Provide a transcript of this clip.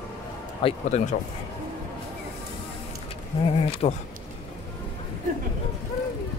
はい、渡りましょう。